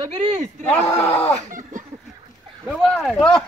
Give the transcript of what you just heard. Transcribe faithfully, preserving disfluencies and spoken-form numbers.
Соберись, тряпка! Давай!